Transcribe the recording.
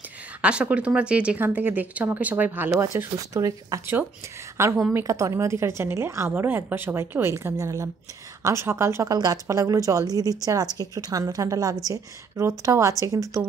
আশা করি তোমরা যে যেখান থেকে দেখছো আমাকে সবাই ভালো আছো, সুস্থ আছো। আর হোম মেকার তনিমা অধিকারী চ্যানেলে আবারও একবার সবাইকে welcome জানালাম। আর সকাল সকাল গাছপালাগুলো জল দিয়ে দিচ্ছে, আর আজকে একটু ঠান্ডা ঠান্ডা লাগছে, রোদটাও আছে কিন্তু তবু।